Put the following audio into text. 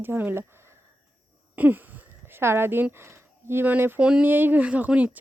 ঝামেলা। সারাদিন কি মানে ফোন নিয়েই তখন ইচ্ছা।